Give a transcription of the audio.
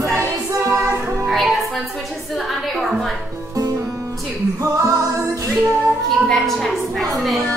7. All right, this one switches to the en dehors. 1, 2, 3. Keep that chest nice and in.